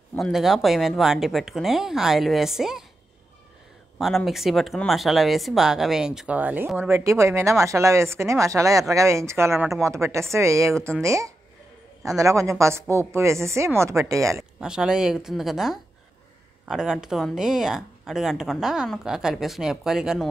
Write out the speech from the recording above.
ముందుగా పొయ్యి మీద బాండి పెట్టుకుని ఆయిల్ వేసి మనం మిక్సీ పట్టుకుని మసాలా వేసి బాగా వేయించుకోవాలి. నూనె పెట్టి పొయ్యి మీద మసాలా వేసుకుని మసాలా ఎర్రగా వేయించుకోవాలన్నమాట. మూత పెట్టేస్తే వేగుతుంది. అందులో కొంచెం పసుపు ఉప్పు వేసేసి మూత పెట్టేయాలి. మసాలా వేగుతుంది కదా, అడుగంటుతుంది. అడుగంటకుండా కలిపేసుకుని వేపుకోవాలి. ఇక.